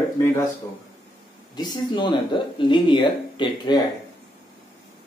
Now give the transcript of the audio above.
Megaspore. This is known as the linear tetrad.